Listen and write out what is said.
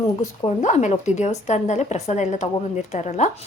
ಮುಗಿಸ್ಕೊಂಡು ಆಮೇಲೆ ಹೋಗ್ತೀವಿ. ದೇವಸ್ಥಾನದಲ್ಲೇ ಪ್ರಸಾದ ಎಲ್ಲ ತೊಗೊಂಬಂದಿರ್ತಾರಲ್ಲ.